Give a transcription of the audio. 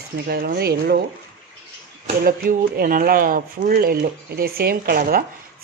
இதில் வந்து yellow pure நல்லா ஃபுல் எல்லோ, இதே சேம் கலர் தான்.